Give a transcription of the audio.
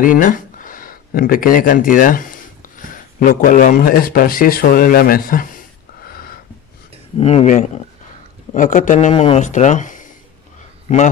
Harina en pequeña cantidad, lo cual vamos a esparcir sobre la mesa. Muy bien, acá tenemos nuestra masa.